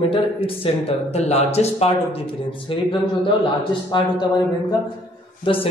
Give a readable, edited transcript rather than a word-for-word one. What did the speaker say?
Matter its center, the largest part of the brain. Cerebrum जो होता है वो लार्जेस्ट पार्ट होता है हमारे ब्रेन का। द